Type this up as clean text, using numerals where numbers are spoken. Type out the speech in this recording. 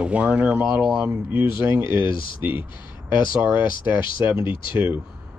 The Werner model I'm using is the SRS-72.